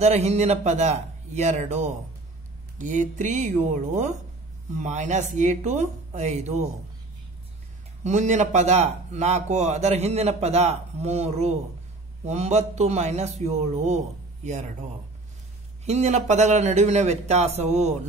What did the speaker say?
ಅದರ ಹಿಂದಿನ ಪದ 2. A3 7 minus A2 5. ಮುಂದಿನ ಪದ 4, ಅದರ ಹಿಂದಿನ ಪದ 3. 9 ಮೈನಸ್ 7 2. ಹಿಂದಿನ ಪದಗಳ ನಡುವಿನ ವ್ಯತ್ಯಾಸವು.